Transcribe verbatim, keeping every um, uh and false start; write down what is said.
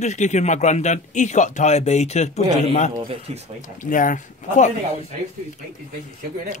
Just kicking my granddad. He's got diabetes, but it doesn't matter. More of it too sweet. Yeah. That's the thing I would say, it's too sweet. It's basically sugar in it.